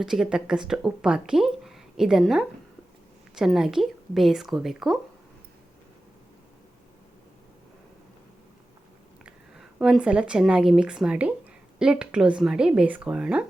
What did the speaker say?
ರುಚಿಗೆ ತಕ್ಕಷ್ಟು ಉಪ್ಪಾಕಿ ಇದನ್ನು ಚೆನ್ನಾಗಿ ಬೇಯಿಸ್ಕೋಬೇಕು. ಒಂದು ಸಲ ಚೆನ್ನಾಗಿ ಮಿಕ್ಸ್ ಮಾಡಿ ಲಿಡ್ ಕ್ಲೋಸ್ ಮಾಡಿ ಬೇಯಿಸ್ಕೊಳ್ಳೋಣ.